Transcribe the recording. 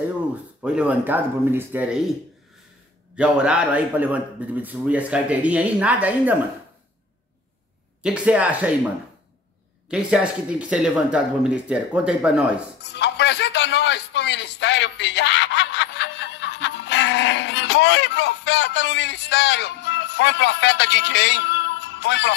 Foi levantado pro ministério aí? Já oraram aí pra levantar, distribuir as carteirinhas aí? Nada ainda, mano. O que você acha aí, mano? Quem você acha que tem que ser levantado pro ministério? Conta aí pra nós. Apresenta nós pro ministério, filho. Põe profeta no ministério. Põe profeta DJ. Põe profeta.